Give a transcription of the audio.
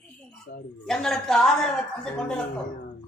எங்களுக்கு ஆதரவை தந்து கொண்டிருக்கும்.